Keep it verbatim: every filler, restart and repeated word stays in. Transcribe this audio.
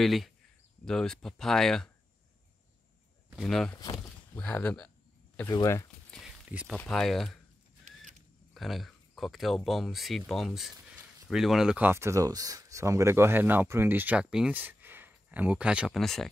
Really, those papaya, you know, we have them everywhere. These papaya kind of cocktail bombs, seed bombs. Really want to look after those. So I'm gonna go ahead now prune these jack beans and we'll catch up in a sec.